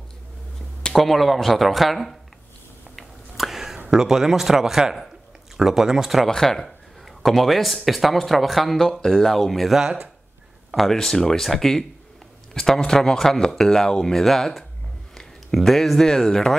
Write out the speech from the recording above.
¿Cómo lo vamos a trabajar? Lo podemos trabajar. Como ves, estamos trabajando la humedad. A ver si lo veis aquí. Estamos trabajando la humedad desde el re.